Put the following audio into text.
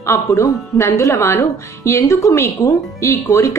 అప్పుడు నందుల వారు, ఎందుకు మీకు ఈ కోరిక?